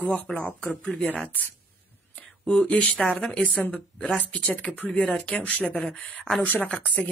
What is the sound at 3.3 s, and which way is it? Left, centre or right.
Speech, left.